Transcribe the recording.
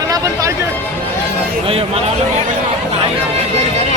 मला पण पाहिजे.